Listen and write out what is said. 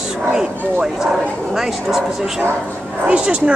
Sweet boy. He's got a nice disposition. He's just